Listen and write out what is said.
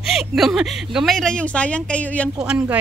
Gamay, gamay ra yung sayang kayo yung kuan, guys.